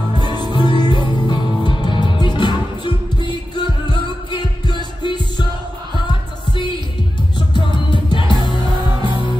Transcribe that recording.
He's got to be good looking, 'cause he's so hard to see. So come together.